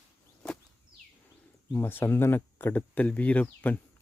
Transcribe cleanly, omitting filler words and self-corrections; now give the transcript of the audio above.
நம்ம சந்தன கடத்தல் வீரப்பன்.